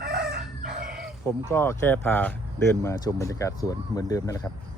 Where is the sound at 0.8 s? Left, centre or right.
Centre.